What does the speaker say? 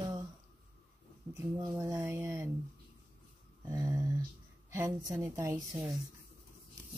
Hindi mawawala yan. Hand sanitizer.